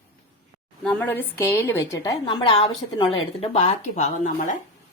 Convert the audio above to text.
നമ്മളൊരു സ്കെയിൽ വെച്ചിട്ട് നമ്മുടെ ആവശ്യത്തിനുള്ള എടുത്തിട്ട് ബാക്കി ഭാഗം നമ്മൾ